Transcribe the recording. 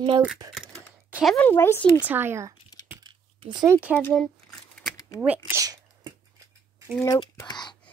Nope. Kevin Racing Tire. You see Kevin Rich. Nope.